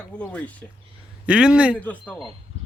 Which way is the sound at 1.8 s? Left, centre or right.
Centre.